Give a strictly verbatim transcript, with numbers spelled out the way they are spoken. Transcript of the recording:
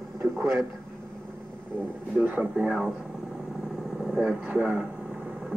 To quit and do something else. It's uh,